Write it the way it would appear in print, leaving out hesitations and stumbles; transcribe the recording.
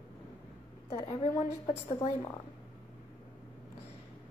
That everyone just puts the blame on.